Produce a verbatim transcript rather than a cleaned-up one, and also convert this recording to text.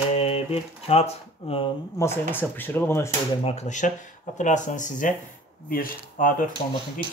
Bir kağıt masaya nasıl yapıştırılır bunu söylerim arkadaşlar. Hatırlarsanız size bir A dört formatındaki